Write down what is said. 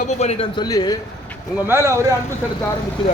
தப்பு பண்ணிட்டேன்னு சொல்லி உங்க மேல அவரே அன்பு செலுத்த ஆரம்பிச்சிருவார்.